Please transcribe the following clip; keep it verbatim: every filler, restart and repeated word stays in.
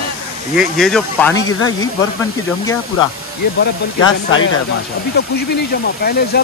ये ये जो पानी गिर रहा है, यही बर्फ बन के जम गया है पूरा। ये बर्फ बन के क्या साइट है माशाअल्लाह। अभी तो कुछ भी नहीं जमा, पहले।